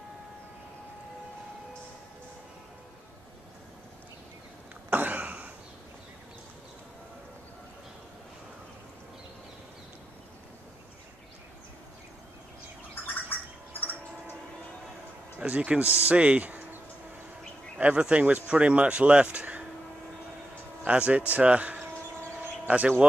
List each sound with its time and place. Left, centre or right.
4.8 s a sound: right
13.0 s gargling: left
15.3 s speech: right
17.7 s speech: right
20.8 s speech: right